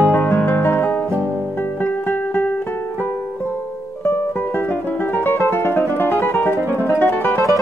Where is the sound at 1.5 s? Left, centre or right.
Left.